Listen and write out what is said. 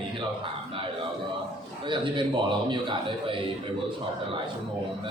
ให้เราถามได้แล้วก็อย่างที่เบนบอกเราก็มีโอกาสได้ไปเวิร์กช็อปกันหลายชั่วโมง